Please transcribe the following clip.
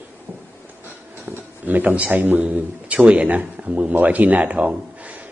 ไม่ต้องใช้มือช่วยนะเอามือมาไว้ที่หน้าท้อง